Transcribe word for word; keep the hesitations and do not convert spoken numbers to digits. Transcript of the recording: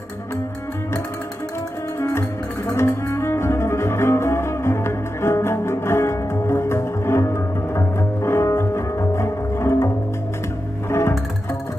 (no speech)